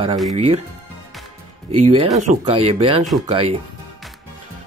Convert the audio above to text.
Vivir. Y vean sus calles, vean sus calles.